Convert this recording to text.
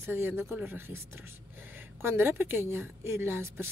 Sucediendo con los registros. Cuando era pequeña y las personas